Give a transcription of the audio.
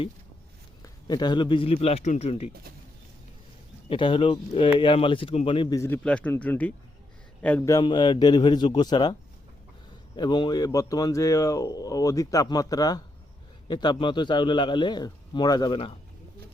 এটা হলো বিজলি প্লাস 2020। এটা হলো এয়ার মালিসিড কোম্পানির বিজলি প্লাস 2020, একদম ডেলিভারি যোগ্য চারা। এবং বর্তমান যে অধিক তাপমাত্রা, এই তাপমাত্রা চারাগুলো লাগালে মরা যাবে না।